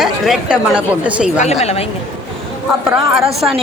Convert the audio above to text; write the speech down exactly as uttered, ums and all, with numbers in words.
ரெட்டை மனை போட்டு செய்வாங்க. அப்புறம் அரசாணி.